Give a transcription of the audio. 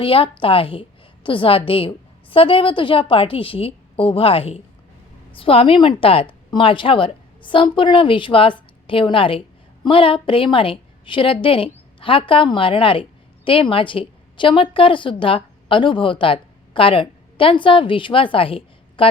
पर्याप्त आहे. तुझा देव सदैव तुझ्या पाठीशी उभा आहे. स्वामी म्हणतात, माझ्यावर संपूर्ण विश्वास ठेवणारे, मला प्रेमाने श्रद्धेने हाका मारणारे ते माझे चमत्कारसुद्धा अनुभवतात, कारण त्यांचा विश्वास आहे का.